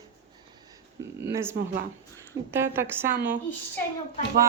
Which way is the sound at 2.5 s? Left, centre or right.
Centre.